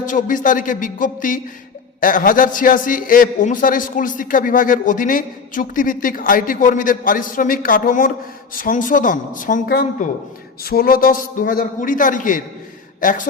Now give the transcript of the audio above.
24 তারিখে বিজ্ঞপ্তি 1086 F অনুসারে স্কুল শিক্ষা বিভাগের অধীনে চুক্তিভিত্তিক IT কর্মীদের পারিশ্রমিক কাঠামোর সংশোধন সংক্রান্ত 16/10/2020 তারিখের 100।